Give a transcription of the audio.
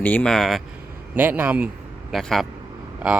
นี้มา แนะนำนะครับ